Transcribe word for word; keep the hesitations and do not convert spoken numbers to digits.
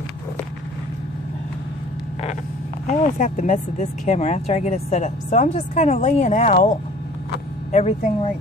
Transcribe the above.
I always have to mess with this camera after I get it set up. So I'm just kind of laying out everything right